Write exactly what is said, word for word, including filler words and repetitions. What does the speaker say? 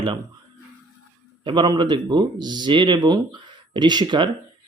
এবার আমরা দেখব জের এবং ঋষিকার।